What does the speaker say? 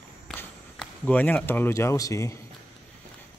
Goanya nggak terlalu jauh sih.